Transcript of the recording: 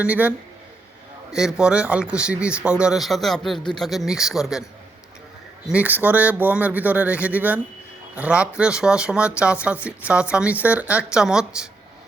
নেবেন। এরপরে আলকুশি বীজ পাউডারের সাথে আপনি দুইটাকে মিক্স করবেন। মিক্স করে বোমের ভিতরে রেখে দিবেন। রাত্রে শোয়ার সময় চা চামিচের 1 চামচ।